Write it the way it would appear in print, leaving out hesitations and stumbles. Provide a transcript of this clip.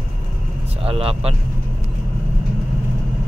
Sa Alapan.